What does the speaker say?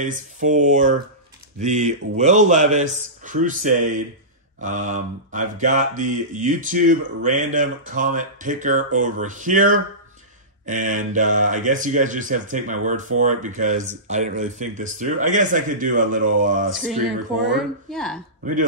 For the Will Levis Crusade. I've got the YouTube random comment picker over here. And I guess you guys just have to take my word for it because I didn't really think this through. I guess I could do a little screen record. Yeah. Let me do a